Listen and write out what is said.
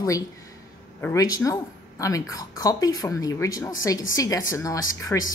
Original, I mean copy from the original. So you can see that's a nice crisp.